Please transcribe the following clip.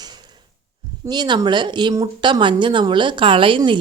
ഇനി നമ്മൾ ഈ മുട്ട മഞ്ഞ നമ്മൾ കളയുന്നില്ല.